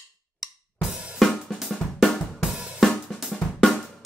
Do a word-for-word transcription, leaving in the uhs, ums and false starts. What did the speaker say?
(no speech)